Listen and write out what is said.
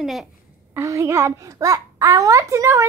It. Oh my god. I want to know where.